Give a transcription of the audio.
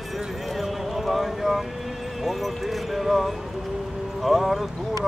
Сергія, Миколая, Володимира, Артура.